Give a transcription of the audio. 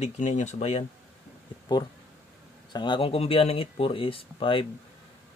Kini inyong subayan 84. Sa ang akong kumbiyan ng 84 is 5.